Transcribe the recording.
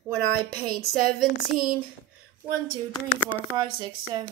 When I paint 17, 1, 2, 3, 4, 5, 6, 7.